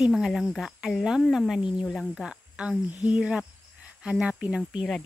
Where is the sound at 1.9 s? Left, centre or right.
Centre.